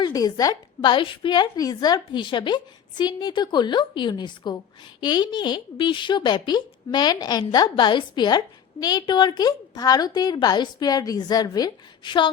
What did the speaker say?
Dessert biosphere reserve হিসাবে চিহ্নিত করল ইউনেস্কো। এই নিয়ে বিশ্বব্যাপী man and the biosphere নেটওয়ার্কে ভারতের বায়োস্ফিয়ার রিজার্ভের।